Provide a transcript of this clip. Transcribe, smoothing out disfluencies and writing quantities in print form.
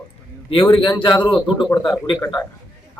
ದೇವರಿಗೆ ಅಂಜಾದ್ರೂ ದುಡ್ಡು ಕೊಡ್ತಾರೆ ಗುಡಿ ಕಟ್ಟಾಕ.